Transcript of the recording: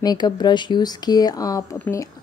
Makeup brush use किए आप अपनी।